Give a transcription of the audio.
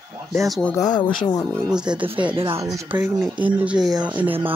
That's what God was showing me, was that the fact that I was pregnant in the jail and that my